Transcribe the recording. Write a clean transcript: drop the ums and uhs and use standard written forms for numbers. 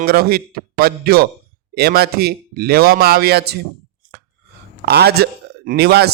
સંગ્રહિત પદ્યો એમાંથી લેવામાં આવ્યા છે. આજ નિવાસ.